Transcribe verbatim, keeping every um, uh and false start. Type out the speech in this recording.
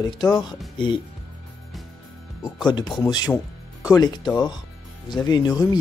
Collector et au code de promotion Collector, vous avez une remise.